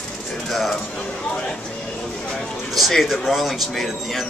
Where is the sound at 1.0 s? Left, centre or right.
Centre.